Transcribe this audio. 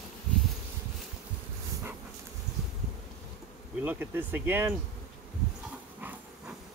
We look at this again.